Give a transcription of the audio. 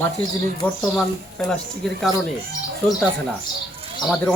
মাটির জিনিস বর্তমান প্লাস্টিকের কারণে চলতেছে না। আমাদের।